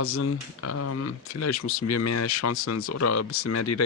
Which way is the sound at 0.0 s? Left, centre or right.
Left.